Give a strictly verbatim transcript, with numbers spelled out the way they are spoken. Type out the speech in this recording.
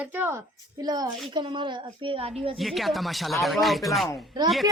તો પેલા ઈકન અમારે પે- આદિવાસી ये क्या तमाशा लगा रखा है तूने? પેલા ये।